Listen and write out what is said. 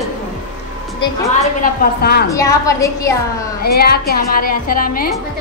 देखिए हमारे बिना परेशान। यहाँ पर देखिए, ये आके हमारे अचरा में।